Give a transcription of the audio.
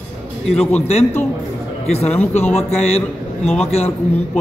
Y lo contento que sabemos que no va a caer, no va a quedar como un pueblo.